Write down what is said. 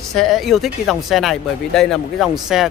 Sẽ yêu thích cái dòng xe này, bởi vì đây là một cái dòng xe.